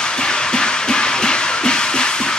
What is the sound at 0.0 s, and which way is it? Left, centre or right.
Music, left.